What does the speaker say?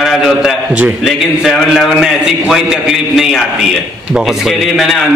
नाराज होता है जी। लेकिन 7-Eleven में ऐसी कोई तकलीफ नहीं आती है। इसके लिए मैंने।